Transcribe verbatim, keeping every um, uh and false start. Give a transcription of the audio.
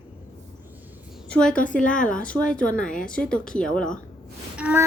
ช่วยก็อดซิลล่าเหรอ ช่วยตัวไหนอะช่วยตัวเขียวเหรอ ไม่